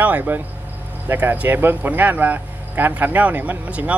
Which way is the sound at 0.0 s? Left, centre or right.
Right.